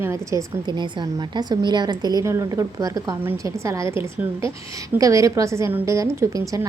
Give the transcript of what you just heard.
మేమైతే చేసుకుని తినేసాం అనమాట. సో మీరు ఎవరైనా తెలియని వాళ్ళు ఉంటే కూడా ఇప్పుడు వరకు కామెంట్ చేయండి. సో అలాగే తెలిసిన ఉంటే ఇంకా వేరే ప్రాసెస్ ఏమైనా ఉంటే కానీ చూపించండి.